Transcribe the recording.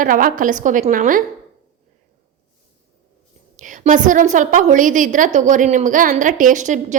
ರವಾ ಕಲಸ್ಕೋಬೇಕು ನಾವು. ಮೊಸರು ಒಂದು ಸ್ವಲ್ಪ ಹುಳಿದು ಇದ್ರೆ ತಗೋರಿ ನಿಮ್ಗೆ, ಅಂದ್ರೆ ಟೇಸ್ಟ್.